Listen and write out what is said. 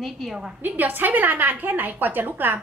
นิดเดียวค่ะ นิดเดียวใช้เวลานานแค่ไหนกว่าจะลุกลาม